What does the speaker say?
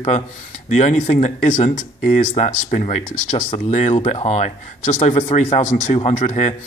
The only thing that isn't is that spin rate. It's just a little bit high, just over 3,200 here.